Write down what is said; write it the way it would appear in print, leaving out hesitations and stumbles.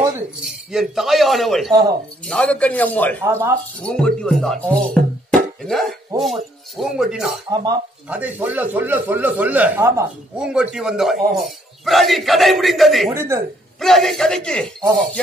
என் தாயானவள் நாகக்கன்னி அம்மாள் ஊங்கொட்டி வந்தாள். என்ன ஊங்கொட்டினா? கதை சொல்ல சொல்ல சொல்ல சொல்ல ஊங்கொட்டி வந்தாள். பிறகு கதை முடிந்தது. பிறகு கதைக்கு.